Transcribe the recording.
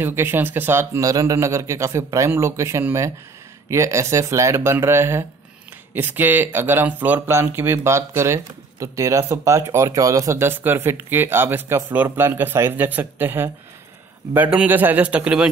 Specifications के साथ नरेंद्र नगर के काफ़ी प्राइम लोकेशन में ये ऐसे फ्लैट बन रहे हैं। इसके अगर हम फ्लोर प्लान की भी बात करें तो 1305 और 1410 स्क्वायर फीट के आप इसका फ्लोर प्लान का साइज़ देख सकते हैं। बेडरूम के साइजेस तकरीबन।